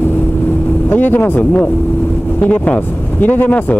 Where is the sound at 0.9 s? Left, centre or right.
Left.